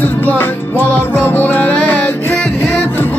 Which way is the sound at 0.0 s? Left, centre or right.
Left.